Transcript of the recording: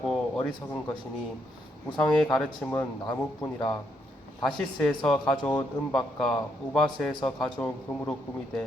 어리석은 것이니 우상의 가르침은 나무뿐이라. 다시스에서 가져온 은박과 우바스에서 가져온 금으로 꾸미되.